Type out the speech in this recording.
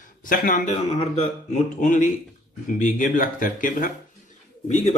بس إحنا عندنا النهارده not only بيجيب لك تركيبها، بيجي.